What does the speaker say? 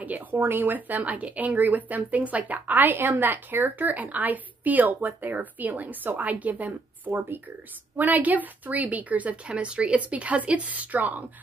I get horny with them, I get angry with them, things like that. I am that character and I feel what they are feeling, so I give them 4 beakers. When I give 3 beakers of chemistry, it's because it's strong.